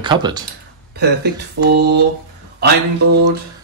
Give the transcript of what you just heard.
Cupboard. Perfect for ironing board.